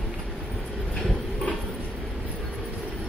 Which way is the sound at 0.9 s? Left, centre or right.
Centre.